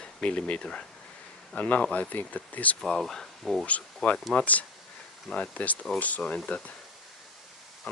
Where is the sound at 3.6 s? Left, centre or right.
Left.